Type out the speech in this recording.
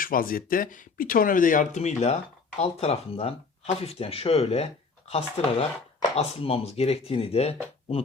Vaziyette bir tornavida yardımıyla alt tarafından hafiften şöyle kastırarak asılmamız gerektiğini de unutmayın.